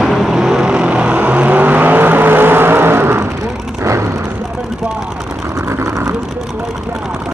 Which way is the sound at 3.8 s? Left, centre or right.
Right.